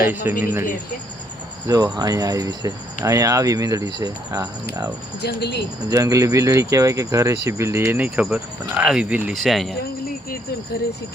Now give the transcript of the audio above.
છે મીંદડી. જો અહીંયા આવી છે, અહીંયા આવી મીંદડી છે. હા. જંગલી. જંગલી બિલ્ડી કહેવાય કે ઘરેસી બિલ્ડી એ નહીં ખબર, પણ આવી બિલ્લી છે અહીંયા. જંગલી કીધું ને ઘરે.